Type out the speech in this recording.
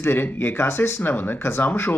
Sizlerin YKS sınavını kazanmış.